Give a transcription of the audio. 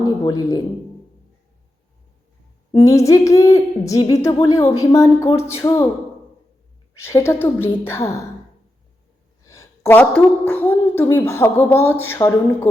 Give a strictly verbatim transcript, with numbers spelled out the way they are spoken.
বলিলেন, নিজেকে জীবিত বলে অভিমান করছো, সেটা তো বৃথা। কতক্ষণ তুমি ভগবৎ স্মরণ।